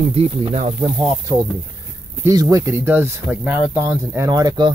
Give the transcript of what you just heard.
Deeply now, as Wim Hof told me. He's wicked. He does like marathons in Antarctica.